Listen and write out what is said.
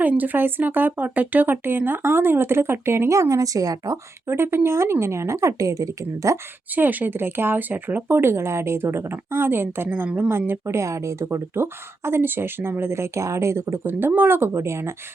French ഫ്രൈസിനൊക്കെ potato cut ചെയ്യുന്ന ആ നീളത്തിൽ കട്ട് ചെയ്യണമെങ്കിൽ അങ്ങനെ ചെയ്യാം കേട്ടോ. ഇവിടെ ഇപ്പം ഞാനിങ്ങനെയാണ് കട്ട് ചെയ്തിരിക്കുന്നത്. ശേഷം ഇതിലേക്ക് ആവശ്യമായിട്ടുള്ള പൊടികൾ ആഡ് ചെയ്ത് കൊടുക്കണം. ആദ്യം തന്നെ നമ്മൾ മഞ്ഞൾപ്പൊടി ആഡ് ചെയ്ത് കൊടുത്തു. അതിനുശേഷം നമ്മളിതിലേക്ക് ആഡ് ചെയ്ത് കൊടുക്കുന്നത് മുളക് പൊടിയാണ്.